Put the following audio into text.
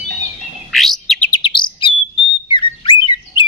(no speech)